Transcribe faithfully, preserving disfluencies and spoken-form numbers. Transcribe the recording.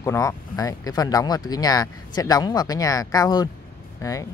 Của nó. Đấy, cái phần đóng vào từ cái nhà sẽ đóng vào cái nhà cao hơn. Đấy.